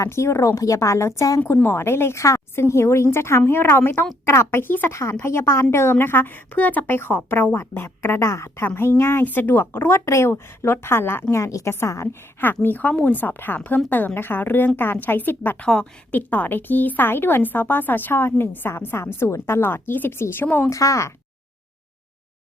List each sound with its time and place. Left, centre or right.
0.0 s a woman's voice: left
1.6 s a woman's voice: left
12.6 s a woman's voice: left
15.6 s a woman's voice: centre
16.3 s a woman's voice: left
20.7 s a woman's voice: left